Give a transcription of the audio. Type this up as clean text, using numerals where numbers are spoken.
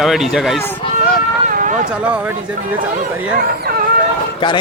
હવે DJ guys. તો ચલો, હવે ડીજે બીજે ચાલુ કરીએ, કારણ.